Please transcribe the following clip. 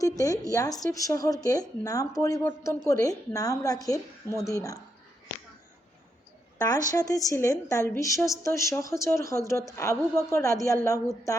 ইয়াসরিব শহরকে নাম পরিবর্তন করে নাম রাখেন মদিনা। তার সাথে ছিলেন তার বিশ্বস্ত সহচর হজরত আবু বকর রাদিয়াল্লাহু।